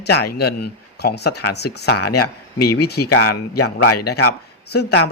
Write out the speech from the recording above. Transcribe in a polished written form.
จ่ายเงินของสถานศึกษาเนี่ยมีวิธีการอย่างไรนะครับ ซึ่งตาม